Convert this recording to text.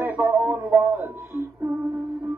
Make our own laws.